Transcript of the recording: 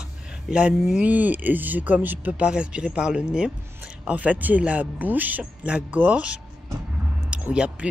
La nuit, comme je peux pas respirer par le nez, en fait, c'est la bouche, la gorge, où il n'y a plus.